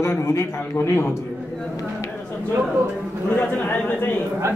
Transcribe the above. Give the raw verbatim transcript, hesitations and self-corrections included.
हुने खालको नै हो त्यो। निर्वाचन आयोगले चाहिँ।